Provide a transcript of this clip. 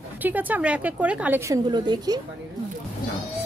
ঠিক আছে, আমরা এক এক করে কালেকশনগুলো দেখি।